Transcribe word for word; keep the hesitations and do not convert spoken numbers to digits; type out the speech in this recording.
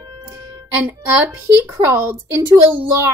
And up he crawled into a large